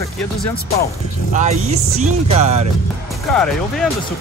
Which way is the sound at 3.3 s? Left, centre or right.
Centre.